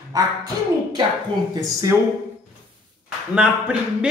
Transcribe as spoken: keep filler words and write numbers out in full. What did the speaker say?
Aquilo que aconteceu na primeira